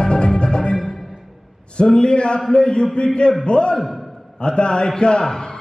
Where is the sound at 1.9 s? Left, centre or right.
Left.